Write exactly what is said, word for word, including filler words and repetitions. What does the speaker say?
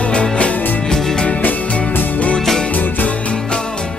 Ujung-ujung.